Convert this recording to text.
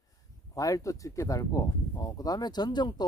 과일도 적게 달고, 그 다음에 전정도.